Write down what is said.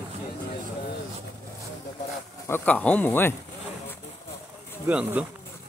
Olha o carrão, ué. Grandão.